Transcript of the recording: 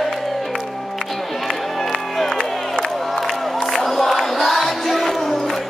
Someone like you.